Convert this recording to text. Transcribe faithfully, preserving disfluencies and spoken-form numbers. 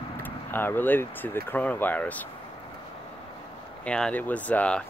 uh, related to the coronavirus. And it was uh,